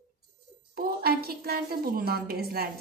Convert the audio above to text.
Bu erkeklerde bulunan bezlerdir.